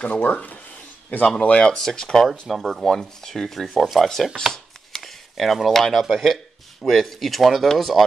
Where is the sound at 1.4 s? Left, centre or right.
Left.